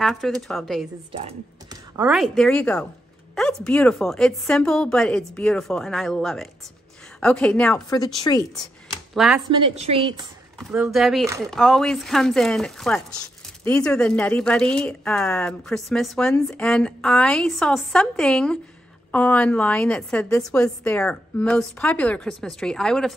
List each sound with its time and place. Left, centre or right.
0.0 s speech: centre
1.1 s speech: centre
9.1 s speech: centre
9.5 s a woman's voice: centre
10.6 s speech: centre